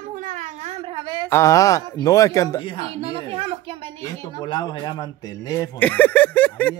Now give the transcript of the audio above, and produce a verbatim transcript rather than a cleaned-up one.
Una gran hambre a veces. Ajá, no es que anda. Hija, y no nos fijamos quién venía. Estos volados se llaman teléfonos. Ahí.